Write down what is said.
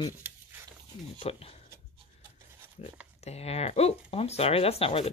Put it there. Oh, I'm sorry. That's not where the